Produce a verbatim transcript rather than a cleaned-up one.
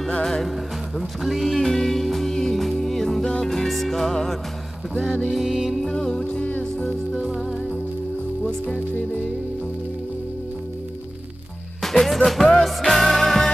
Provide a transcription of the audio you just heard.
Line and cleaned up his car. Then he noticed as the light was getting in. It's the first night.